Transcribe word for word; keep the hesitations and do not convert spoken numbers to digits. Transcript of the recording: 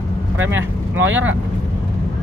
Remnya, meloyor nggak?